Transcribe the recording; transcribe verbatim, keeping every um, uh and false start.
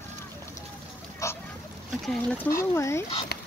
Okay, let's move away.